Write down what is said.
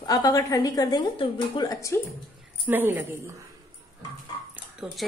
आप अगर ठंडी कर देंगे तो बिल्कुल अच्छी नहीं लगेगी। तो चलिए।